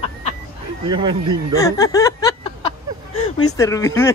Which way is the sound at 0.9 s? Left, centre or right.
Centre.